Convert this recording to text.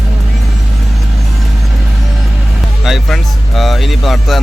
Hi friends, ഇനിയിപ്പോൾ അടുത്ത.